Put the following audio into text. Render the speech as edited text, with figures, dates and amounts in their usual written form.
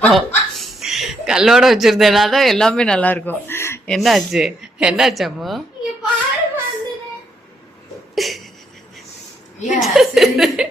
கல்லோட வச்சிருந்தேன்னா தான் எல்லாமே நல்லா இருக்கும். என்னாச்சு? என்னாச்சு அம்மா? இங்க பாரு. சரி.